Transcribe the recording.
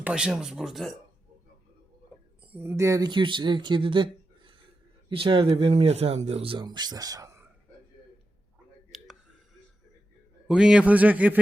Paşamız burada. Diğer 2-3 kedi de içeride benim yatağımda uzanmışlar. Bugün yapılacak epey.